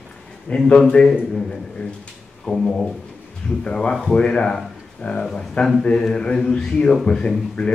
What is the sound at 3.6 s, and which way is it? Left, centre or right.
A man's voice, centre.